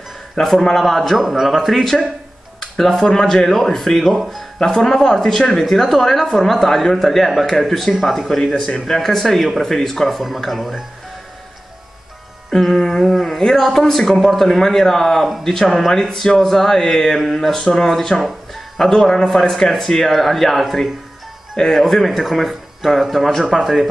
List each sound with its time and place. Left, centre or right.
0.4 s speech: centre
2.6 s a sound: centre
3.1 s speech: centre
4.6 s speech: centre
8.5 s a man's voice: left
8.8 s speech: centre
10.0 s speech: centre
12.4 s speech: centre
16.1 s speech: centre
16.3 s speech: centre
17.2 s speech: centre
17.5 s speech: centre